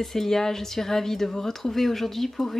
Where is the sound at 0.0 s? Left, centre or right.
Centre.